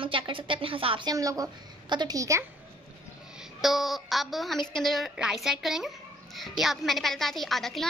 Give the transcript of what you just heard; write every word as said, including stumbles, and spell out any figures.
Check कर सकते हैं अपने हिसाब से हम लोगों का, तो ठीक है। तो अब हम इसके अंदर राइस ऐड करेंगे। ये अब मैंने पहले बताया था ये आधा किलो।